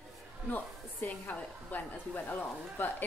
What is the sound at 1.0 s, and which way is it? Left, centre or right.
A woman's voice, left.